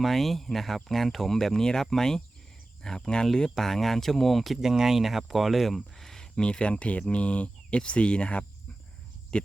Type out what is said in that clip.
ไหมนะครับ งานถมแบบนี้รับไหม นะครับงานรื้อป่างานชั่วโมงคิดยังไงนะครับ ก็เริ่ม มีแฟนเพจมี FC นะครับ ติด